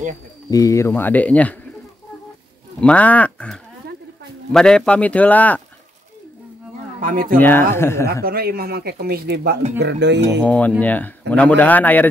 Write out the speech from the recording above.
Di rumah adeknya. Mak, bade pamit heula. Pamit heula, heula keur we imah mangke Kemis di ger deui. Mohon ya. Mudah-mudahan aya.